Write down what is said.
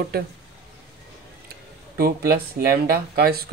2 plus lambda का।